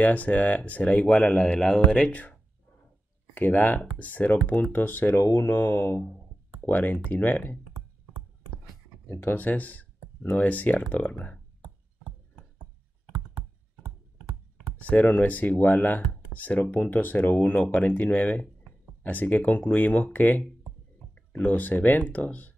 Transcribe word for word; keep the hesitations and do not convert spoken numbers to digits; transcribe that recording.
Será, será igual a la del lado derecho, que da cero punto cero uno cuarenta y nueve. Entonces no es cierto, ¿verdad? cero no es igual a cero punto cero uno cuarenta y nueve, así que concluimos que los eventos